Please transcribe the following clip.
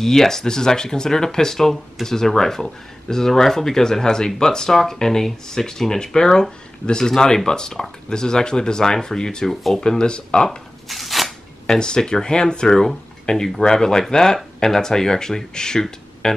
Yes, this is actually considered a pistol. This is a rifle. This is a rifle because it has a buttstock and a 16-inch barrel. This is not a buttstock. This is actually designed for you to open this up and stick your hand through, and you grab it like that, and that's how you actually shoot and